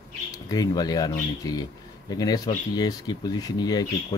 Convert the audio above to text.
Green वाले on होनी चाहिए। लेकिन इस वक्त ये इसकी पोजीशन ये है कि।